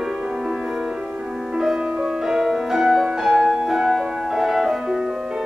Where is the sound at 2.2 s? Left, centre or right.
Centre.